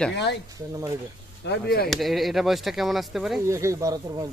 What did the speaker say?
এটা বয়সটা কেমন আসতে পারে? 12-13 মাস।